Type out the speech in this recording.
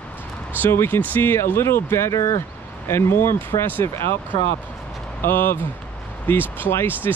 So we can see a little better and more impressive outcrop of these Pleistocene.